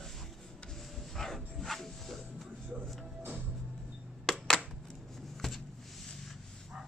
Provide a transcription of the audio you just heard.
Two ships destined for each other.